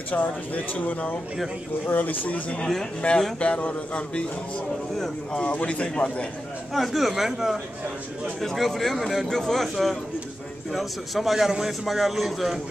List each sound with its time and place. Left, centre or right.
0.1 s a man's voice: left
5.3 s a man's voice: left
6.7 s a man's voice: centre
8.4 s a man's voice: centre